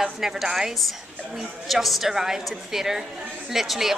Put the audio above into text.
Love Never Dies. We've just arrived at the theatre literally.